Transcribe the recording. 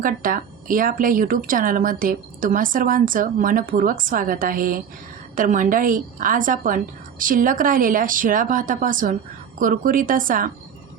कट्टा या आपल्या यूट्यूब चॅनलमध्ये तुम्हा सर्वांचं मनपूर्वक स्वागत आहे. तर मंडळी, आज आपण शिल्लक राहिलेल्या शिळा भातापासून कुरकुरीत असा